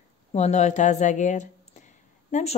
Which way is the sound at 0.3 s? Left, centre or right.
Left.